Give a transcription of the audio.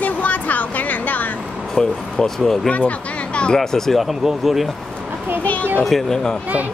些花草感染到啊？会 possible. 花草感染到。 Grass 是啊，come go go. Okay, thank you. Okay, then come.